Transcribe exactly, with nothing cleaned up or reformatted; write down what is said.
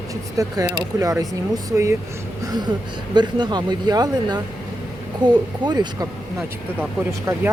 Що це таке? Окуляри зніму свої. Верх ногами в'ялена. Ко- корюшка, начебто, так, корюшка.